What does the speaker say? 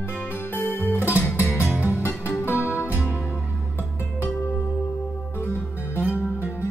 (no speech)